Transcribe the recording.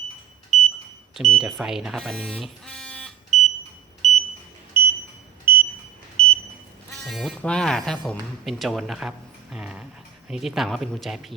จะมีแต่ไฟนะครับ อันนี้ สมมติว่าถ้าผมเป็นโจรนะครับ อันนี้ที่ต่างว่าเป็นกุญแจผี